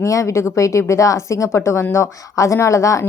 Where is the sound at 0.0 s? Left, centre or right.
Left.